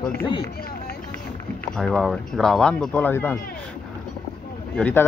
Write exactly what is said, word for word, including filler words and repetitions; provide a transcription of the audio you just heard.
Todo el tiempo. Ahí va, ve, grabando toda la distancia. Y ahorita.